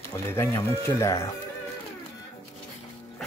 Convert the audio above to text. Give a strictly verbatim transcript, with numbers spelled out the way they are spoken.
O le daña mucho la,